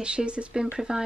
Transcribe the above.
Issues has been provided.